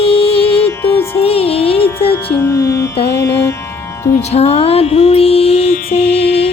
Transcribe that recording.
तुझेच चिंतन, तुझ्या धुळीचे.